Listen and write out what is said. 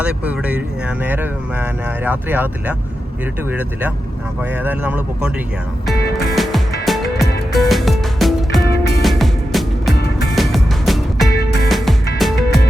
ഇപ്പോൾ ഇവിടെ നേരെ രാത്രി ആകത്തില്ല, ഇരുട്ട് വീഴത്തില്ല. അപ്പോൾ ഏതായാലും നമ്മൾ പൊയ്ക്കൊണ്ടിരിക്കുകയാണ്.